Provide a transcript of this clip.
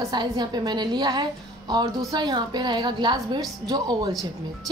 Size यहाँ पे मैंने लिया है और दूसरा यहाँ पे रहेगा ग्लास बीड्स जो ओवल शेप में।